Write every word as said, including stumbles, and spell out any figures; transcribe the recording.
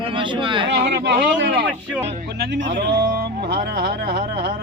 Hara Hara Mahadeva. Om Hara Hara Hara Hara.